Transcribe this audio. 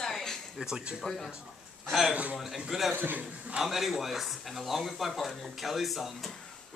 It's like two buttons. Hi everyone, and good afternoon. I'm Eddie Weiss, and along with my partner, Kelly Sun,